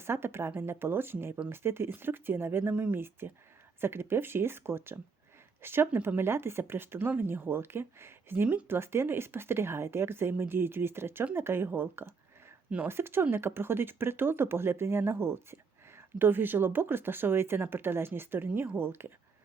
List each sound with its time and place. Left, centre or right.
0.0 s speech: right